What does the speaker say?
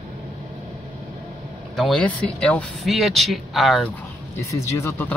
Então esse é o Fiat Argo. Esses dias eu tô